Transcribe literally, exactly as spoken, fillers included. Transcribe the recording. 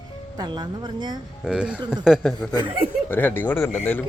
തള്ളാന്ന് പറഞ്ഞാ ഒരു ഹെഡിങ് കൊടുക്കണ്ട എന്തായാലും.